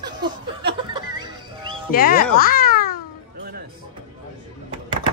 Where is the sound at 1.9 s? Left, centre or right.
Left.